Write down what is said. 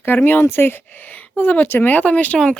Karmiących. No zobaczymy. Ja tam jeszcze mam.